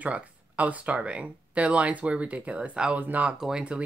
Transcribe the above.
Trucks. I was starving. Their lines were ridiculous. I was not going to leave.